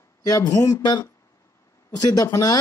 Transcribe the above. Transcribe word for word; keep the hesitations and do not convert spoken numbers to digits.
या भूमि पर उसे दफनाया।